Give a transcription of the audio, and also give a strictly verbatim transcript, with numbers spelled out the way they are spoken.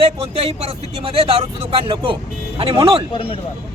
कोणत्याही परिस्थितीमध्ये दारूचं दुकान नको आणि म्हणून.